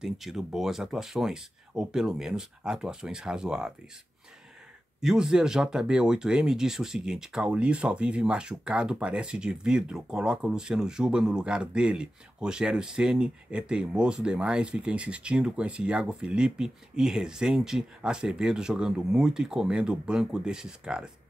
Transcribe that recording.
Tem tido boas atuações, ou pelo menos atuações razoáveis. User JB8M disse o seguinte: Cauly só vive machucado, parece de vidro, coloca o Luciano Juba no lugar dele. Rogério Ceni é teimoso demais, fica insistindo com esse Iago Felipe e Rezende, Acevedo jogando muito e comendo o banco desses caras.